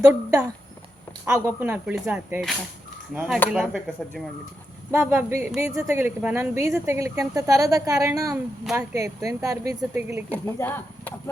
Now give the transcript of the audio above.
ದೊಡ್ಡ ಆಗುವ ಪುನರ್ಪುಳಿ ಜಾತಿ ಆಯ್ತಾ? ಹಾಗಿಲ್ಲ. ಬರ್ಬೇಕಾ ಸಜ್ಜೆ ಮಾಡ್ಲಿಕ್ಕೆ? ಬಾ ಬಾ, ಬೀಜ ತೆಗಿಲಿಕ್ಕೆ ಬಾ. ನಾನು ಬೀಜ ತೆಗಿಲಿಕ್ಕೆ ಅಂತ ತರದ ಕಾರಣ ಬಾಕಿ ಆಯ್ತು. ಎಂತಾರು ಬೀಜ ತೆಗಿಲಿಕ್ಕೆ ಬಾ. ಬೀಜ.